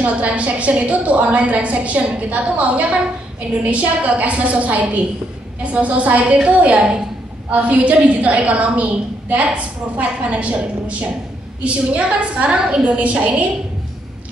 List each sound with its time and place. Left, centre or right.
0.0 s a woman's voice: right